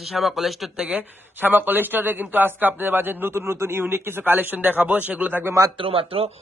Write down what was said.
শ্যামা college store থেকে। শ্যামা college স্টোরে কিন্তু আজকে আপনাদের মাঝে নতুন নতুন ইউনিক কিছু কালেকশন দেখাবো, সেগুলো থাকবে মাত্র মাত্র।